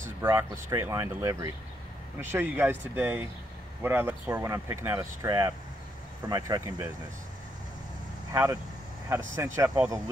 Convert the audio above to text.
This is Brock with Straitline Delivery. I'm going to show you guys today what I look for when I'm picking out a strap for my trucking business. How to cinch up all the